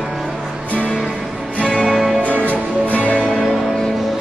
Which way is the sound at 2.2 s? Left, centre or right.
Left.